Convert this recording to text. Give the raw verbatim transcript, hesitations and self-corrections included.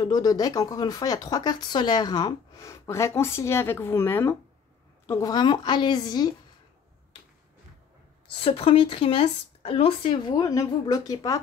Le dos de deck, encore une fois, il y a trois cartes solaires. Hein. Réconciliez avec vous-même. Donc vraiment, allez-y. Ce premier trimestre, lancez-vous, ne vous bloquez pas.